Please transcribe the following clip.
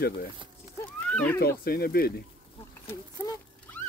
کرده. این تاقچه اینه بیلی.